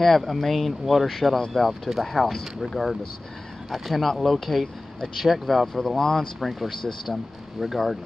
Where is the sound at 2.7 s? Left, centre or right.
Centre.